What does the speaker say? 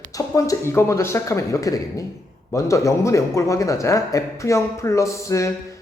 첫 번째 이거 먼저 시작하면 이렇게 되겠니? 먼저 0분의 0꼴 확인하자. F0 플러스.